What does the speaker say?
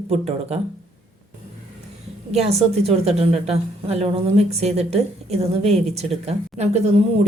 ഉപ്പിട്ട് കൊടുക്കാം. ഗ്യാസ് കത്തിച്ച് കൊടുത്തിട്ടുണ്ട് കേട്ടോ. നല്ലോണം ഒന്ന് മിക്സ് ചെയ്തിട്ട് ഇതൊന്ന് വേവിച്ചെടുക്കാം. നമുക്കിതൊന്ന് മൂടി.